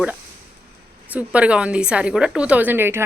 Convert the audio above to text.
కూడా సూపర్గా ఉంది. ఈ సారీ కూడా 2800.